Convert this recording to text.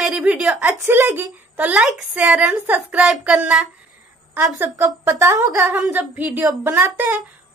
मेरी वीडियो अच्छी लगी तो like, share and subscribe करना। आप सबको पता होगा हम जब वीडियो बनाते हैं।